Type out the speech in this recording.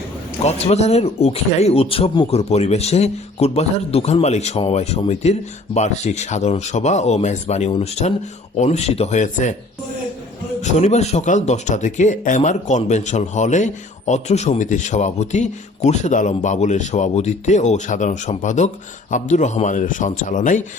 কক্সবাজারের উখিয়ায় উৎসবমুখর পরিবেশে কোটবাজার দোকান মালিক সমবায় সমিতির বার্ষিক সাধারণ সভা ও মেজবানি অনুষ্ঠান অনুষ্ঠিত হয়েছে। শনিবার সকাল 10টা থেকে এমআর কনভেনশন হলে অত্র সমিতির সভাপতি খুরশেদ আলম বাবুলের সভাপতিত্বে ও সাধারণ সম্পাদক আব্দুর রহমানের সঞ্চালনায়।